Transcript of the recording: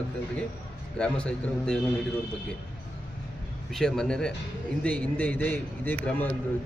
ಅವರಿಗೆ ಗ್ರಾಮ ಸಹಾಯಕರ ಹುದ್ದೆಯನ್ನು ನೀಡಿರುವ ಬಗ್ಗೆ ವಿಷಯ. ಮೊನ್ನೆ ಹಿಂದೆ ಇದೇ ಗ್ರಾಮ.